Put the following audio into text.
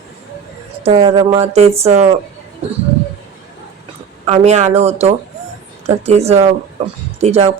तर मग तेच आम्ही आलो होतो. तर तेच तिच्या.